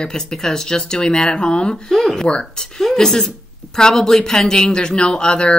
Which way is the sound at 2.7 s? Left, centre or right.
Centre.